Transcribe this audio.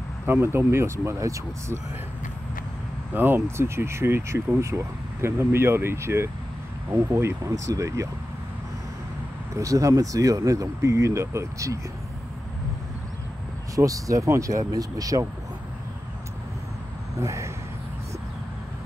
他们都没有什么来处置。然后我们自己去区公所跟他们要了一些红火蚁防治的药，可是他们只有那种避孕的饵剂，说实在放起来没什么效果。唉。